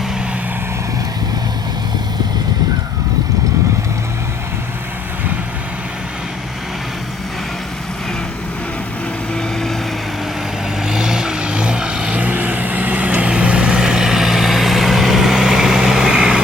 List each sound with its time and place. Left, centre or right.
9.3 s vehicle: centre
10.8 s vehicle: centre